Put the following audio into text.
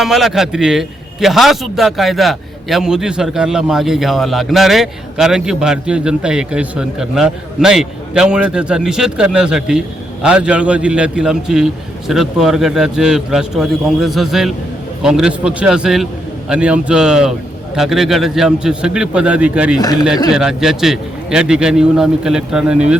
आम्हाला खात्री आहे की हा सुद्धा कायदा या मोदी सरकारला मागे घ्यावा लागणार आहे, कारण की भारतीय जनता हे काही सहन करणार नाही. त्यामुळे त्याचा निषेध करण्यासाठी आज जळगाव जिल्ह्यातील आमची शरद पवार गटाचे राष्ट्रवादी काँग्रेस असेल, काँग्रेस पक्ष असेल आणि आमचं ठाकरे गटाचे आमचे सगळे पदाधिकारी जिल्ह्याचे, राज्याचे या ठिकाणी येऊन आम्ही कलेक्टरांना निवेदन.